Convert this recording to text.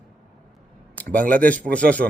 বাংলাদেশ প্রশাসন।